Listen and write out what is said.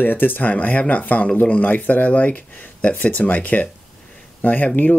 At this time, I have not found a little knife that I like that fits in my kit. Now I have needles.